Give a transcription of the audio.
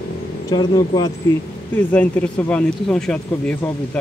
Czarne okładki, tu jest zainteresowany, tu sąsiadkowie Jehowy,